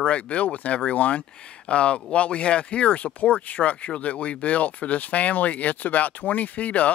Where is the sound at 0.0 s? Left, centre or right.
Left.